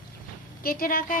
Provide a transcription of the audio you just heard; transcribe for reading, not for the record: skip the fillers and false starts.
কেটে রাখা।